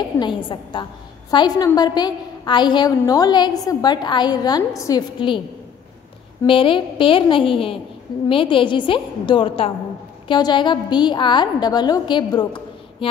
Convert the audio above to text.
नहीं सकता। 5 नंबर पे I have no legs but I run swiftly, मेरे पैर नहीं हैं, मैं तेज़ी से दौड़ता हूँ। क्या हो जाएगा? BROOK brook.